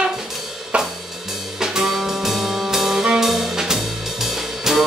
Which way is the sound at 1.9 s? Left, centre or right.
Centre.